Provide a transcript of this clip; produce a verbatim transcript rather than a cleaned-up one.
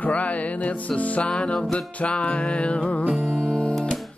Crying, it's a sign of the time.